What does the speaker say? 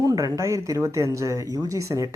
June 2025 UGC NET.